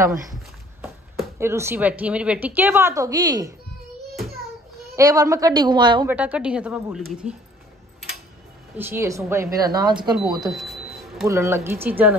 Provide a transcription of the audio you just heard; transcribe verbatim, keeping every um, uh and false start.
ये रूसी बैठी मेरी बेटी, क्या बात होगी? एक बार मैं कड्डी घुमाया हूँ बेटा, कड्डी ने तो मैं भूल गई थी। इसी ये भाई मेरा ना आजकल बहुत भूलन लगी चीजा।